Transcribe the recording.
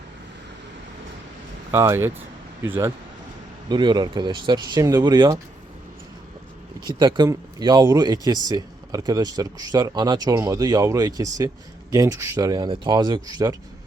Gayet güzel duruyor arkadaşlar. Şimdi buraya iki takım yavru ekesi. Arkadaşlar, kuşlar anaç olmadı. Yavru ekesi, genç kuşlar yani taze kuşlar.